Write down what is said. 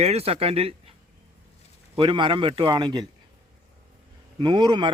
7 സെക്കൻഡിൽ ഒരു മരം വെട്ടുവാണെങ്കിൽ 100 മരം.